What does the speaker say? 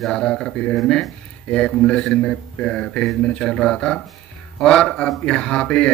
ज़्यादा का पीरियड में एक्युमुलेशन में फेज में चल रहा था और अब यहाँ पे।